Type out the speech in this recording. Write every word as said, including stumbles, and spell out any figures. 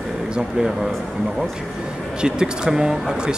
Exemplaire au Maroc, qui est extrêmement apprécié.